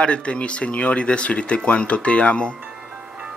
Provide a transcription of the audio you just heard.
Mi Señor, y decirte cuánto te amo.